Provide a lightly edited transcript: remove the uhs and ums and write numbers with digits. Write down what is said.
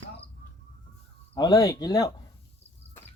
เอาเลยกินแล้ว